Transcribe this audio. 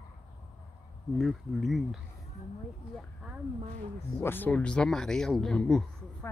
Meu, lindo. Mamãe ia amar isso. Nossa, olhos amarelos, amor.